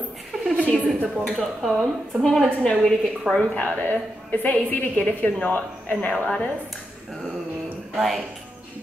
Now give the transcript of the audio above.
She's at thebomb.com. Someone wanted to know where to get chrome powder. Is that easy to get if you're not a nail artist? Ooh, like